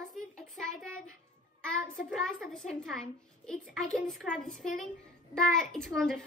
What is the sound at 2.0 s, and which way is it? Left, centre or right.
A child's voice, centre.